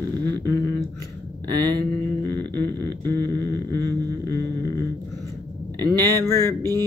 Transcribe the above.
And never be.